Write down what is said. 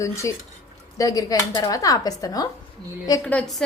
ఉంచి దగ్గరికి అయిన తర్వాత ఆపేస్తాను. ఇక్కడ వచ్చి.